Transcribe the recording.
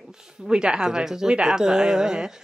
We don't have that over here.